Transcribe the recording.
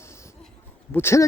뭐 체력.